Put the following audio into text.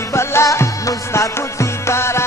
بھلا مستاکو ستارہ۔